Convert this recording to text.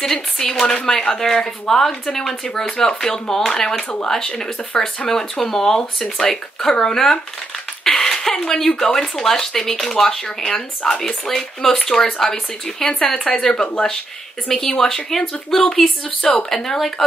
Didn't see one of my other vlogs, and I went to Roosevelt Field Mall and I went to Lush, and it was the first time I went to a mall since like Corona. And when you go into Lush, they make you wash your hands, obviously. Most stores obviously do hand sanitizer, but Lush is making you wash your hands with little pieces of soap. And they're like, oh,